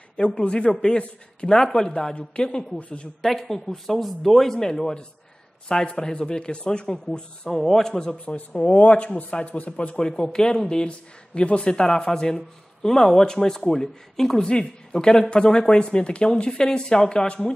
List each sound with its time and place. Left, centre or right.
0.2 s speech: left
3.2 s speech: centre
8.5 s speech: left